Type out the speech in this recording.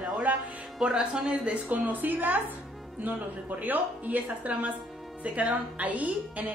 La hora, por razones desconocidas, no los recorrió y esas tramas se quedaron ahí en